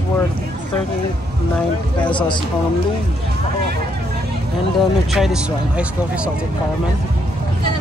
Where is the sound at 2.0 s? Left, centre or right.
Centre.